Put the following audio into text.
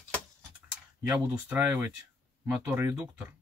Я буду встраивать мотор-редуктор.